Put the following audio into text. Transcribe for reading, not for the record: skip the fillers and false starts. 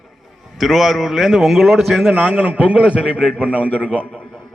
திருவாரூர்லேருந்து உங்களோடு சேர்ந்து நாங்களும் பொங்கலை செலிப்ரேட் பண்ண வந்திருக்கோம்.